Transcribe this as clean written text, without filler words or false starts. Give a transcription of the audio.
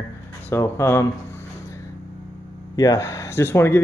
So yeah, just want to give